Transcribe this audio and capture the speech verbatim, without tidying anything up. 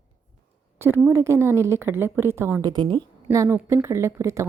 ಚುರುಮುರಿಗೆ ನಾನಿಲ್ಲಿ ಕಡಲೆಪುರಿ ತೊಗೊಂಡಿದ್ದೀನಿ. ನಾನು ಉಪ್ಪಿನ ಕಡಲೆಪುರಿ ತೊಗೊಂಡು.